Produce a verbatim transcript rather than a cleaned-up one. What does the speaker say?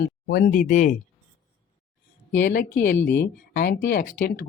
ಹೊಂದಿದೆ. ಏಲಕ್ಕಿಯಲ್ಲಿ ಆ್ಯಂಟಿ ಆಕ್ಸಿಡೆಂಟ್.